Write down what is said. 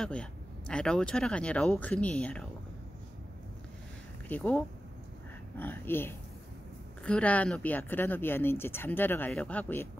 하고요. 아, 러우 철화가 아니라 러우 금이에요. 러우 금. 그리고 예, 그라노비아는 이제 잠자러 가려고 하고 있고.